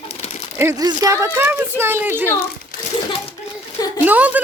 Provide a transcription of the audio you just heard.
Evet Rüzgar, bakar mısın anneciğim? Ne oldu?